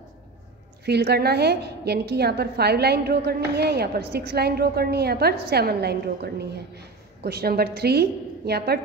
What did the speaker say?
Fill करना है, यानी कि यहाँ पर 5 लाइन ड्रॉ करनी है, यहाँ पर 6 लाइन ड्रॉ करनी है, यहाँ पर 7 लाइन ड्रॉ करनी है। क्वेश्चन नंबर 3, यहाँ पर।